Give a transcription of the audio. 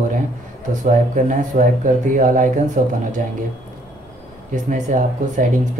हो रहे हैं, तो स्वाइप करना है। स्वाइप करते ही all icons open हो जाएंगे, जिसमें से आपको सेटिंग्स।